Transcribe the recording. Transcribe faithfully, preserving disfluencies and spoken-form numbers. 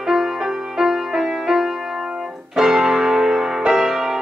(no speech)